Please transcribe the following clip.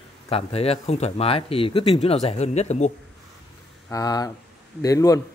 Cảm thấy không thoải mái thì cứ tìm chỗ nào rẻ hơn nhất là mua. Đến luôn.